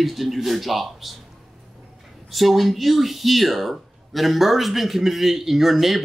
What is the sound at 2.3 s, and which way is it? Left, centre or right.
Speech, centre.